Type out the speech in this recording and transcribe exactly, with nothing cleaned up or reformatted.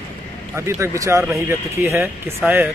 अभी तक विचार नहीं व्यक्त की है कि शायद।